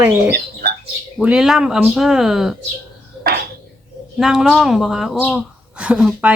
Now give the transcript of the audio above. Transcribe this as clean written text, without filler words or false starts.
บุรีรัมย์อำเภอ นางรองบ่คะโอ้ ไป